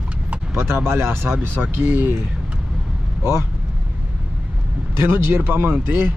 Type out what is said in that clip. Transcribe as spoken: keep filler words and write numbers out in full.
Pra trabalhar, sabe? Só que, ó, tendo dinheiro pra manter.